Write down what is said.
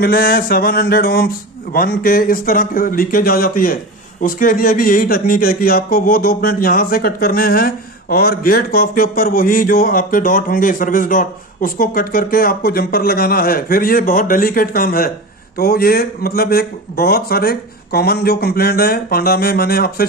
मिले हैं 700 ओम्स 1 के, इस तरह के लीकेज आ जाती है। उसके लिए भी यही टेक्निक है कि आपको वो दो प्रिंट यहाँ से कट करने हैं और गेट कॉफ के ऊपर वही जो आपके डॉट होंगे सर्विस डॉट, उसको कट करके आपको जंपर लगाना है। फिर ये बहुत डेलिकेट काम है। तो ये मतलब एक बहुत सारे कॉमन जो कंप्लेंट है पांडा में मैंने आपसे।